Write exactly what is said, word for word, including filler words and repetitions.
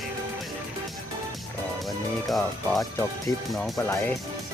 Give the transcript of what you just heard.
ก็วันนี้ก็ขอจบทริปหนองปลาไหล